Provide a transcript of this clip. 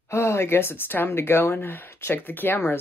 Oh, I guess it's time to go and check the cameras.